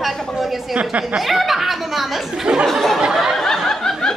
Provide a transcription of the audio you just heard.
Pack a bologna sandwich in their Bahama Mamas.